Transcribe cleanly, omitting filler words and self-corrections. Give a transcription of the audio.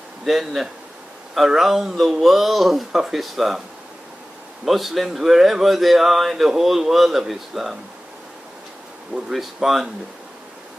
Then around the world of Islam, Muslims wherever they are in the whole world of Islam would respond.